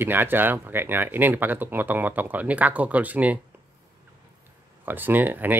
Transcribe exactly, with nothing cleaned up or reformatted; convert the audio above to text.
Gini aja pakainya. Ini yang dipakai untuk motong-motong. Kalau ini kagok kalau di sini. Kalau di sini hanya.